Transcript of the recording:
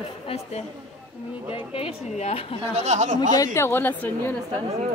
ཨ་སྟེ། མི་རྒྱ་སྐད་ཞིག་ཡ། མི་རྒྱ་སྟེ་འོ་ལ་སོ་ཉོ་ལ་སོ་ཞིག།